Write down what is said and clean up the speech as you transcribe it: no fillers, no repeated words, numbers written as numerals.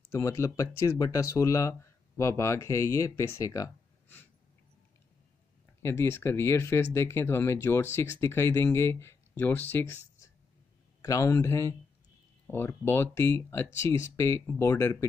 तो मतलब 25/16वां भाग है ये पैसे का। यदि इसका रियर फेस देखें तो हमें जॉर्ज सिक्स दिखाई देंगे। George six crowned हैं और बहुत ही अच्छी इस पे बॉर्डर पे।